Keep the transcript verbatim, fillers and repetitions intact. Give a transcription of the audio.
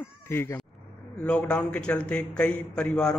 ठीक है। लॉकडाउन के चलते कई परिवारों।